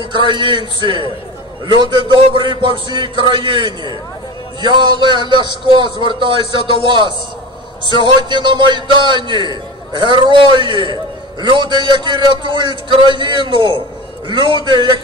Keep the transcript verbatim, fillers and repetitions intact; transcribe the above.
Українці, люди добрі по всій країні. Я, Олег Ляшко, звертаюся до вас. Сьогодні на Майдані герої, люди, які рятують країну, люди, які